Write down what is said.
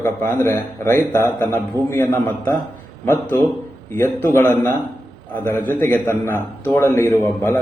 ಅಂದರೆ ರೈತ ತನ್ನ ಭೂಮಿಯನ್ನು ಮತ್ತು ಎತ್ತುಗಳನ್ನು, ಅದರ ಜೊತೆಗೆ ತನ್ನ ತೋಳಲ್ಲಿ ಇರುವ ಬಲ.